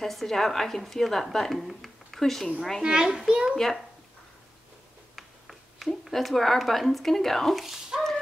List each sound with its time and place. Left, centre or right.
0.0 s a woman's voice: centre
2.8 s a child's voice: centre
3.5 s a woman's voice: centre
5.1 s speech: centre
7.6 s speech: centre